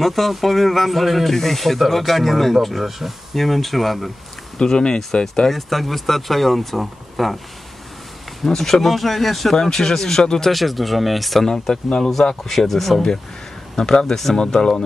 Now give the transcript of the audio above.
No to powiem wam, że rzeczywiście droga nie męczy. Dobrze się. Nie męczyłaby. Dużo miejsca jest, tak? Jest tak wystarczająco, tak. No z przodu, Może jeszcze powiem ci, że z przodu też jest dużo miejsca, no tak na luzaku siedzę sobie. Naprawdę jestem oddalony.